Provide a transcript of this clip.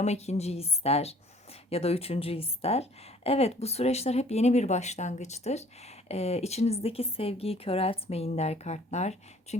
Ama ikinciyi ister ya da üçüncüyü ister. Evet, bu süreçler hep yeni bir başlangıçtır. İçinizdeki sevgiyi köreltmeyin der kartlar. Çünkü